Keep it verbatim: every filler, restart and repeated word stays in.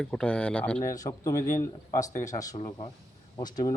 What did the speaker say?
গোটা এলাকার? আপনার সপ্তমী দিন পাঁচ থেকে সাতশো লোক হয়, অষ্টমী।